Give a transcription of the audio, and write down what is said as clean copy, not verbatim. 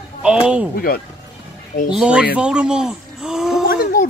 Oh! We got all Lord Voldemort. But why did Lord